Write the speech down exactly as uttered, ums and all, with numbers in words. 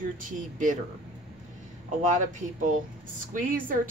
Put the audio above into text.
Your tea bitter. A lot of people squeeze their